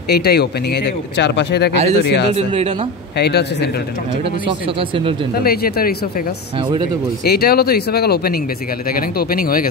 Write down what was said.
এইটাই ওপেনিং, এই দেখ চারপাশে দেখে আর এই যে সেন্ট্রাল টেন্ডন এটা না? হ্যাঁ, এটা হচ্ছে সেন্ট্রাল টেন্ডন। হ্যাঁ, এটা তো চকচকা সেন্ট্রাল টেন্ডন। তাহলে এই যে তোর ইসোফেগাস। হ্যাঁ, ওইটা তো বলছি। এইটা হলো তো oesophageal opening basically, দেখ এটা কিন্তু ওপেনিং হয়ে গেছে।